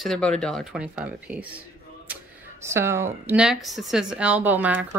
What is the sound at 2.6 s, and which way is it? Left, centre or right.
Speech, centre.